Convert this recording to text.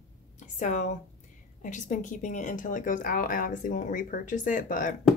So I've just been keeping it until it goes out. I obviously won't repurchase it, but